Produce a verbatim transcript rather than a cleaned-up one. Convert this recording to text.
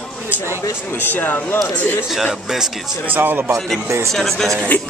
Cheddar biscuits. Cheddar Biscuits. It's all about them biscuits, man.